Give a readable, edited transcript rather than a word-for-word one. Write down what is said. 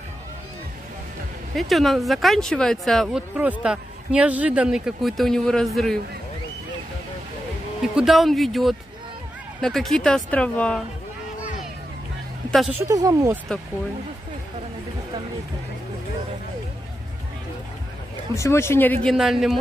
Видите, он заканчивается, вот просто неожиданный какой-то у него разрыв. И куда он ведет? На какие-то острова. Наташа, что это за мост такой? В общем, очень оригинальный мост.